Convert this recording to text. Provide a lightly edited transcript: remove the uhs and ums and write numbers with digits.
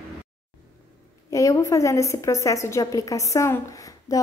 E aí eu vou fazendo esse processo de aplicação da